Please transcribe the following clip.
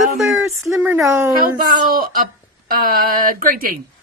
Littler, slimmer nose. How about a Great Dane?